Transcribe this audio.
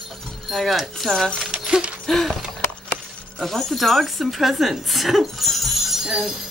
I bought the dog some presents. And